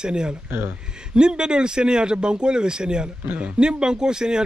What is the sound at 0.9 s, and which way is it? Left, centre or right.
Speech, right.